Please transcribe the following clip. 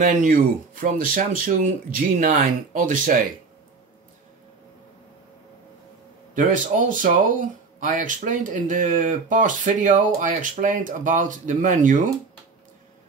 Menu from the Samsung G9 Odyssey. There is also, I explained in the past video, I explained about the menu.